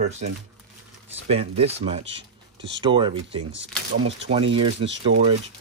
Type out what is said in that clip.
Person spent this much to store everything. Almost 20 years in storage.